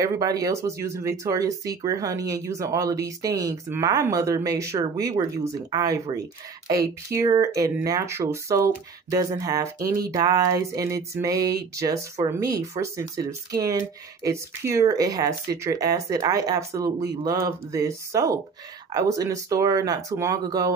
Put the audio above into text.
Everybody else was using Victoria's Secret, honey, and using all of these things. My mother made sure we were using Ivory, a pure and natural soap, doesn't have any dyes, and it's made just for me, for sensitive skin. It's pure. It has citric acid. I absolutely love this soap. I was in the store not too long ago.